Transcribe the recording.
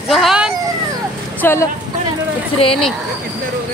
Zohan, chalo, it's raining.